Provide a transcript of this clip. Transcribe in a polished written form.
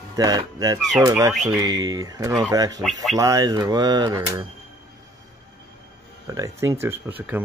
That sort of actually, I don't know if it actually flies or what, or, but I think they're supposed to come.